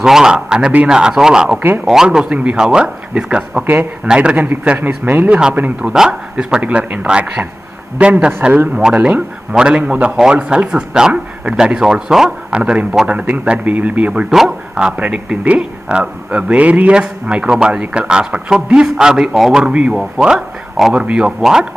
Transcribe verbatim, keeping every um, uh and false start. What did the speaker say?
Azolla, Anabaena azolla, okay, all those things we have uh, discussed. Okay, nitrogen fixation is mainly happening through the this particular interaction. Then the cell modeling, modeling of the whole cell system, that is also another important thing that we will be able to uh, predict in the uh, various microbiological aspects. So these are the overview of uh, overview of what?